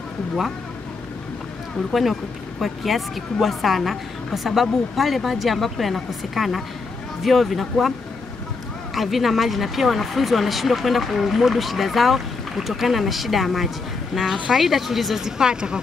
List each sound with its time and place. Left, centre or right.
1.9 s speech: centre
8.9 s speech: centre
15.2 s speech: centre